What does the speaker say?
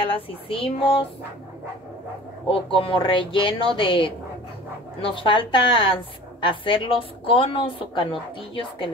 Las hicimos, o como relleno de, nos falta hacer los conos o canutillos que